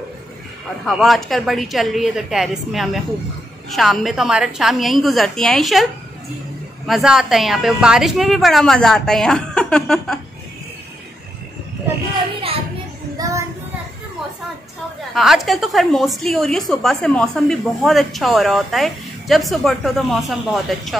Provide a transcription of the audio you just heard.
और हवा आजकल बड़ी चल रही है, तो टेरेस में हमें खूब शाम में तो हमारा शाम यहीं गुजरती है। ईशल, मज़ा आता है यहाँ पे, बारिश में भी बड़ा मज़ा आता है यहाँ। कभी कभी रात में बूंदाबांदी हो जाती है तो मौसम अच्छा हो जाता है। हाँ, आजकल तो खैर मोस्टली हो रही है, सुबह से मौसम भी बहुत अच्छा हो रहा होता है, जब सुबह उठो तो मौसम बहुत अच्छा।